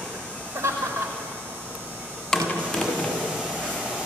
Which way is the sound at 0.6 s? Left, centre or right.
Right.